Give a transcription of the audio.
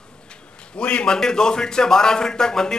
पूरी मंदिर 2 फीट से 12 फीट तक मंदिर।